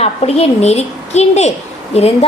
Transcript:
அப்படியே நெருக்கிண்டு இருந்தா.